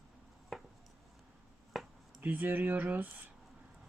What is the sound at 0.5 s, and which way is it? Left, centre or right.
Chopping, centre.